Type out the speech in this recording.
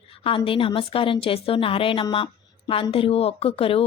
అంది నమస్కారం చేస్తూ నారాయణమ్మ. అందరూ ఒక్కొక్కరు.